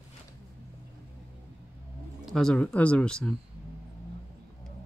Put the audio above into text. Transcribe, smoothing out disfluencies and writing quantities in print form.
As I was saying.